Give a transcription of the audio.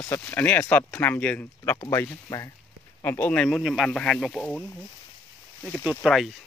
សុទ្ធអានេះអសត់ថ្នាំយើងដោះក្បីហ្នឹងបាទបងប្អូនថ្ងៃមុនខ្ញុំបានបង្ហាញបងប្អូននេះកន្ទួតព្រៃ។